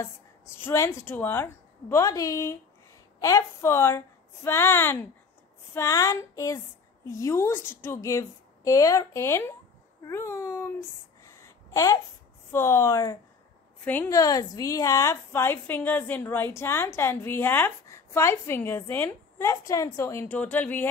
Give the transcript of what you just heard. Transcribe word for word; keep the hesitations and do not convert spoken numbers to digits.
Strength to our body. F for fan. Fan is used to give air in rooms. F for fingers. We have five fingers in right hand and we have five fingers in left hand. So in total we have